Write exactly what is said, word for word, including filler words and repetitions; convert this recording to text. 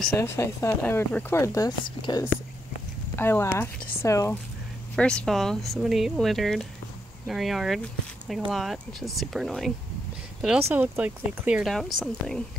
Joseph, I thought I would record this because I laughed. So, first of all, somebody littered in our yard, like a lot, which is super annoying. But it also looked like they cleared out something.